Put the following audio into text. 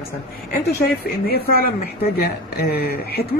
مثلا انت شايف ان هي فعلا محتاجه حكمه.